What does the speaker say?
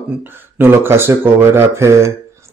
နုာ်လီၤခးစ့ၢ်ကီးဝဲဒၣ်ဖဲ